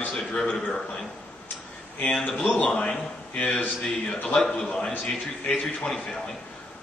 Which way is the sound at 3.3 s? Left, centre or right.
Left.